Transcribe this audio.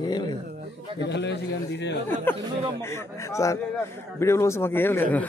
ఏమి లేదు సార్, బీడబ్ల్యూఎస్ మాకు ఏం లేదు.